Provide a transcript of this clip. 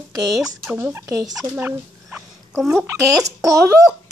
Que es? ¿Cómo que es, hermano? ¿Cómo que es? ¿Cómo?